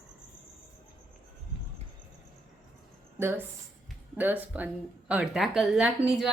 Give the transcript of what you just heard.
10 10 અડધા કલાકની જ.